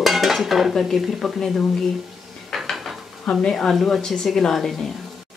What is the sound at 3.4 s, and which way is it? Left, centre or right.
Speech, centre.